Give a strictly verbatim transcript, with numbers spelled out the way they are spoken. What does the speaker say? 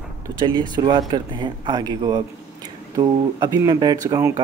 तो चलिए शुरुआत करते हैं आगे को अब। तो अभी मैं बैठ चुका हूँ।